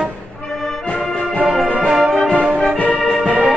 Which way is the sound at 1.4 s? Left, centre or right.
Centre.